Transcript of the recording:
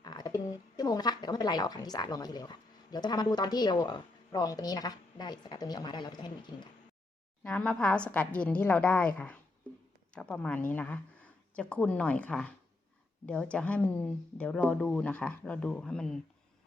อาจจะเป็นชั่วโมงนะคะ แต่ก็ไม่เป็นไรเราเอาขันที่สะอาดรองไว้อยู่แล้วค่ะ เดี๋ยวจะพามาดูตอนที่เรารองตัวนี้นะคะ ได้สกัดตัวนี้ออกมาได้เราจะให้ดูอีกทีนึงค่ะ น้ำมะพร้าวสกัดเย็นที่เราได้ค่ะ ก็ประมาณนี้นะคะ จะขุ่นหน่อยค่ะ เดี๋ยวจะให้มันเดี๋ยวรอดูนะคะรอดูให้มัน